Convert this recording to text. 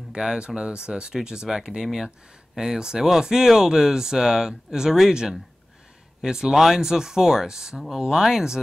Guy is one of those stooges of academia, and he'll say, well, a field is a region. It's lines of force. Well, lines